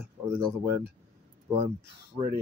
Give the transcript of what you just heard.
Or the Delta wind blowing pretty